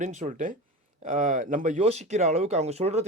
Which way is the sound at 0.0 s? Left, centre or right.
Right.